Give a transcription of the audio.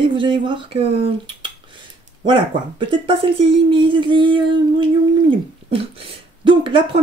Vous allez voir que... Voilà quoi. Peut-être pas celle-ci, mais celle-ci. Donc la première.